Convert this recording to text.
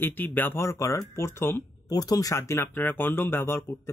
এটি ব্যবহার করার প্রথম 7 দিন আপনারা কন্ডম ব্যবহার করতে